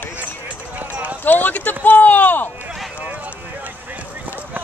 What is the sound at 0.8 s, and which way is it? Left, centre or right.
Run, right.